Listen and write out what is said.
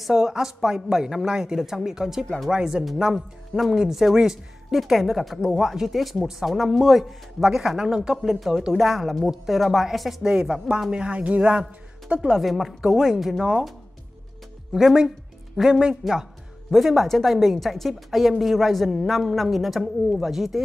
Acer Aspire 7 năm nay thì được trang bị con chip là Ryzen 5 5000 series, đi kèm với cả card đồ họa GTX 1650 và cái khả năng nâng cấp lên tới tối đa là 1 TB SSD và 32 GB RAM. Tức là về mặt cấu hình thì nó gaming, gaming nhỉ. Với phiên bản trên tay mình chạy chip AMD Ryzen 5 5500U và GTX.